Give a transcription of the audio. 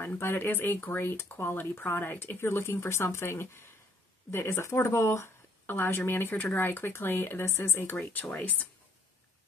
But it is a great quality product. If you're looking for something that is affordable, allows your manicure to dry quickly, this is a great choice.